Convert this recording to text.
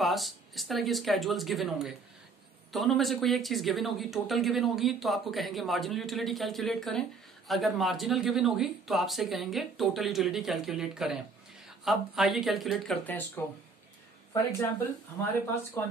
पास इस तरह के स्केड्यूल्स गिवन होंगे, दोनों में से कोई एक चीज गिवन होगी, टोटल गिवन होगी तो आपको कहेंगे marginal utility calculate करें, अगर मार्जिनल गिवन होगी तो आपसे कहेंगे total utility calculate करें। अब आइए कैलकुलेट करते हैं इसको। फॉर एग्जाम्पल हमारे पास।